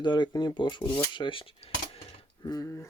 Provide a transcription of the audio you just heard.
Daleko nie poszło, 2,6.